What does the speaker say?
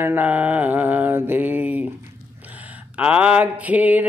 आखिर।